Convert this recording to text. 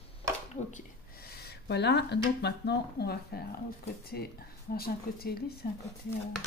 Ok. Voilà, donc maintenant on va faire l'autre côté. J'ai un côté lisse et un côté.